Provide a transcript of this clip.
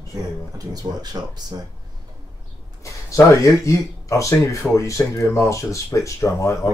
Yeah, I do his workshops. So you, I've seen you before. You seem to be a master of the split strum. I